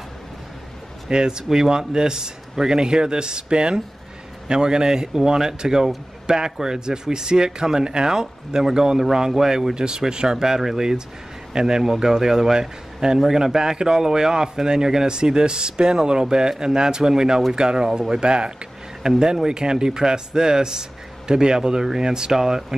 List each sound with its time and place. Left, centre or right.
1.1 s a man's voice: right
9.8 s a man's voice: right